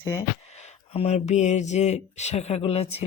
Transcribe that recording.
আমার বিয়ের যে শাখাগুলো ছিল।